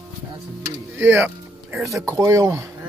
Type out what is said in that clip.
That's a G. Yeah, there's a coil.